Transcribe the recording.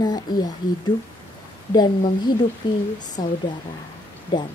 Ia hidup dan menghidupi saudara dan